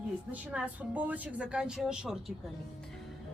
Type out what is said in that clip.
Есть, начиная с футболочек, заканчивая шортиками.